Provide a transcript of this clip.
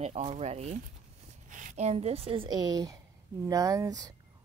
It already. And this is a Nun's